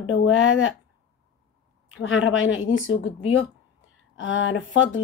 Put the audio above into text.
Dhawaada, waxaan rabaa inaan idiin soo gudbiyo fadli.